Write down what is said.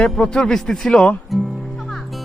প্রচুর বৃষ্টি ছিল।